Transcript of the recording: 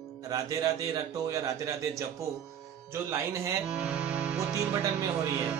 राधे राधे रटो या राधे राधे जपो, जो लाइन है वो 3 बटन में हो रही है।